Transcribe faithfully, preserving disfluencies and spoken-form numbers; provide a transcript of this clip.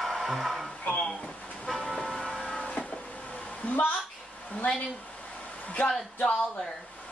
Mark Lennon got a dollar.